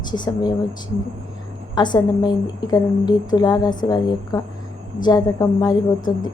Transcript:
సమయం వచ్చింది, ఆసన్నమైంది. ఇక నుండి తులారాశి వారి యొక్క జాతకం మారిపోతుంది.